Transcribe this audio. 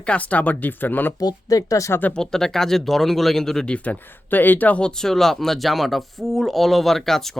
কাজটা আবার ডিফারেন্ট, মানে প্রত্যেকটার সাথে প্রত্যেকটা কাজের ধরনগুলো কিন্তু একটু ডিফারেন্ট। তো এইটা হচ্ছে হলো আপনার জামাটা ফুল অল ওভার কাজ।